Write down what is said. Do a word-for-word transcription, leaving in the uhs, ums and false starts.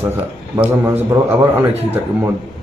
Basa mansa borok abar ano khitar mo.